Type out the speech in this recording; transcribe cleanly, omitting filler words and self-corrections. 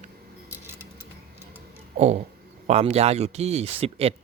โอ้ ความยาวอยู่ที่ 11